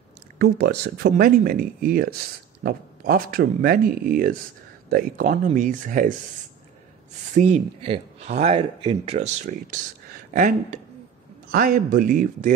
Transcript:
2% for many, many years. Now, after many years, the economies has seen a higher interest rates, and I believe there